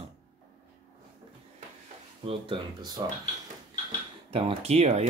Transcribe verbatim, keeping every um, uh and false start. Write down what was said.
Voltando, pessoal. Então aqui, ó,